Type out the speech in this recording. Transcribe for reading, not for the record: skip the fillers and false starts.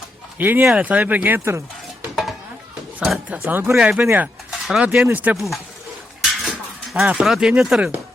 ఏం చేయాలి? చదువు ఏం చేస్తారు? చదువుకురి అయిపోయింది. తర్వాత ఏంది స్టెప్? తర్వాత ఏం చేస్తారు?